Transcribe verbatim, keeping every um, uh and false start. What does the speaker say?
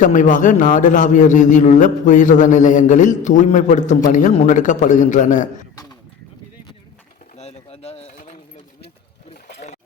அமைவாக நாடளாவிய ரீதியிலுள்ள புகையிரத நிலையங்களில் தூய்மைப்படுத்தும் பணிகள் முன்னெடுக்கப்படுகின்றன.